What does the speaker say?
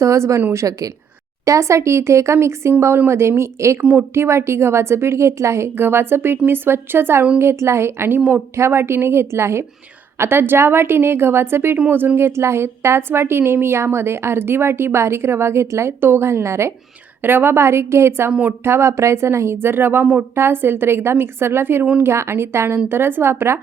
सहज बनवू शकेल. त्यासाठी इथे एका मिक्सिंग बाउलमध्ये मी एक मोठी वाटी गव्हाचं पीठ घेतलं आहे. गव्हाचं पीठ मी स्वच्छ चाळून घेतलं आहे आणि मोठ्या वाटीने घेतलं आहे. आता ज्या वाटीने गव्हाचं पीठ मोजून घेतलं आहे त्याच वाटीने मी यामध्ये अर्धी वाटी बारीक रवा घेतला आहे, तो घालणार आहे. रवा बारीक घ्यायचा, मोठा वापरायचा नाही. जर रवा मोठा असेल तर एकदा मिक्सरला फिरवून घ्या आणि त्यानंतरच वापरा.